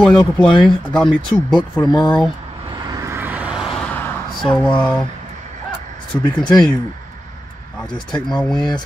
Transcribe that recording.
I ain't gonna complain. I got me two booked for tomorrow. So it's to be continued. I'll just take my wins.